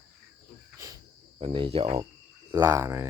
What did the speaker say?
วันนี้จะออกล่าหน่อยนะ